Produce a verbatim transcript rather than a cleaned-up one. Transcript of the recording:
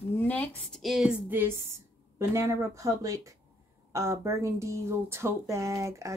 Next is this Banana Republic uh, burgundy little tote bag. I